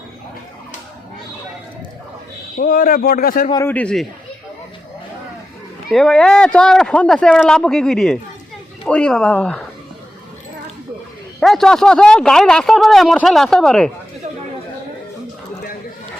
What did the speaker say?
ওরে বট গাছের পরে উঠেছি। এ ভাই, এ চ, এবার ফোন যাচ্ছে, এবার লাভ কি করি? ওরে বাবা বাবা, এ চ চ চ, গাড়ি রাস্তার পারে, মোটর সাইকেল রাস্তার পারে।